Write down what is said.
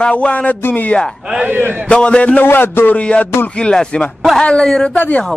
Waana dumiyaa, dabadeedna waa dooriyaa duulkii laasima. Waxaa la yidhi dad yahow.